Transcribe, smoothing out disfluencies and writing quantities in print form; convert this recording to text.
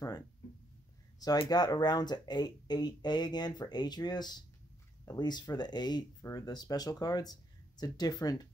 So I got around to A again for Atreus, at least for the 8 for the special cards. It's a different